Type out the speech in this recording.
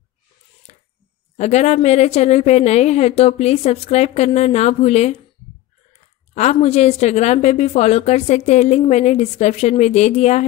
अगर आप मेरे चैनल पे नए हैं तो प्लीज़ सब्सक्राइब करना ना भूलें। आप मुझे इंस्टाग्राम पे भी फॉलो कर सकते हैं, लिंक मैंने डिस्क्रिप्शन में दे दिया है।